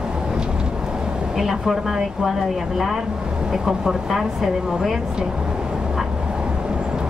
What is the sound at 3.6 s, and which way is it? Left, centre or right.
Speech, centre.